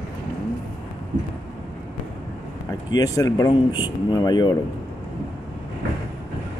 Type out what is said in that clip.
Aquí es el Bronx, Nueva York.